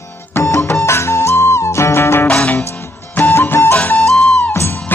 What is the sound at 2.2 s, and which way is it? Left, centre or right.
Music, left.